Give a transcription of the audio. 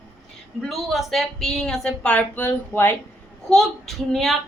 Blue আছে, pink আছে, purple, white, খুব ধুনীয়া।